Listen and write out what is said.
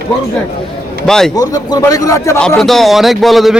ভাই আপনি তো অনেক বলদ।